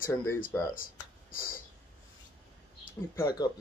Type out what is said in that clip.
10 days pass. You pack up.